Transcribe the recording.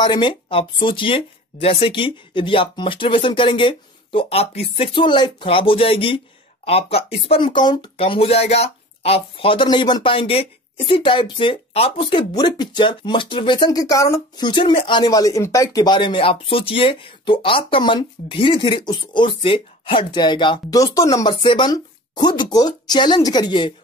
बारे में आप सोचिए, जैसे कि यदि आप मास्टरबेशन करेंगे तो आपकी सेक्सुअल लाइफ खराब हो जाएगी, आपका स्पर्म काउंट कम हो जाएगा, आप फादर नहीं बन पाएंगे। इसी टाइप से आप उसके बुरे पिक्चर मास्टरबेशन के कारण फ्यूचर में आने वाले इंपैक्ट के बारे में आप सोचिए तो आपका मन धीरे धीरे उस ओर से हट जाएगा। दोस्तों नंबर 7, खुद को चैलेंज करिए।